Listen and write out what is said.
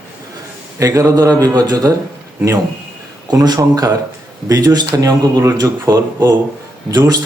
11 দ্বারা বিভাজ্যতার নিয়ম: কোনো সংখ্যার বিজোড় স্থানীয় অঙ্কগুলোর যোগফল ও জোড়।